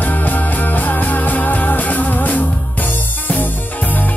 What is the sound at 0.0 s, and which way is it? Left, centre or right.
Music, left.